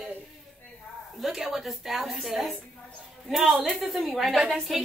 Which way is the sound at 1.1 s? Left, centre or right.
Centre.